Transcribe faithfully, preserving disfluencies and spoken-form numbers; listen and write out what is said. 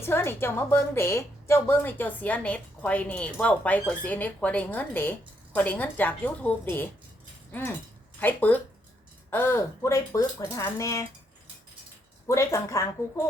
เชิญนี่เจ้ามาเบิ่งเดเจ้าเบิ่งนี่เจ้าเสียเน็ตข่อยนี่เว้าไปข่อยเสียเน็ตข่อยได้เงินเดข่อยได้เงินจาก YouTube เด อืมไผปึก เออ ผู้ใดปึกข่อยถามแน่ ผู้ใดข้างๆคู่คู่。